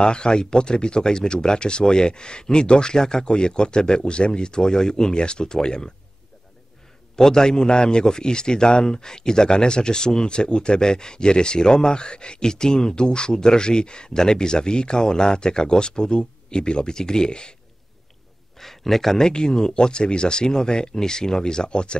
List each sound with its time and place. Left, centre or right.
0.0 s speech: left
7.2 s speech: centre
18.6 s speech: centre
19.2 s speech: left